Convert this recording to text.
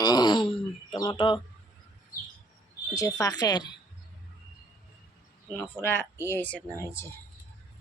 Tomato যে ফাঁকের পুরা ইয়ে হয়েছে না হয়েছে।